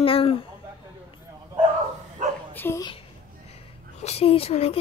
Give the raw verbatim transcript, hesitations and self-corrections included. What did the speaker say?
Um, see, see when I get.